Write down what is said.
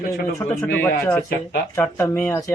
ছোট ছোট বাচ্চা আছে, চারটা মেয়ে আছে।